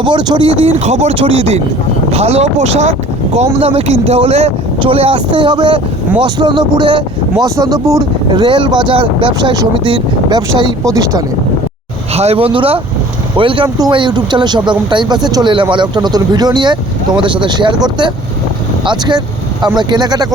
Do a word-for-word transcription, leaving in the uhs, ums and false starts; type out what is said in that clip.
খবর ছড়িয়ে দিন, খবর ছড়িয়ে দিন। ভালো পোশাক কম দামে কিনতে হলে চলে আসতেই হবে মসলন্দপুরে, মসলন্দপুর রেল বাজার ব্যবসায়ী সমিতির ব্যবসায়ী প্রতিষ্ঠানে। হাই বন্ধুরা, welcome to my YouTube channel সব রকম টাইম পাসে। চলে এলাম আরও একটা নতুন ভিডিও নিয়ে তোমাদের সাথে শেয়ার করতে। আজকের আমরা কেনাকাটা।